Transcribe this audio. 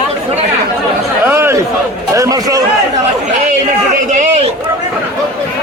এই এই মাছটা, এই মাছটা। এই।